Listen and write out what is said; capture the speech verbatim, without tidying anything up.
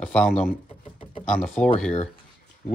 I found them on the floor here.